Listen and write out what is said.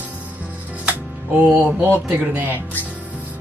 おー、戻ってくるね。